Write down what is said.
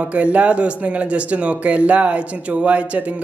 നോക്കുക. എല്ലാ ദിവസവും നിങ്ങളും ജസ്റ്റ് നോക്കുക. എല്ലാ ആഴ്ചയും ചൊവ്വാഴ്ച, തിങ്കൾ.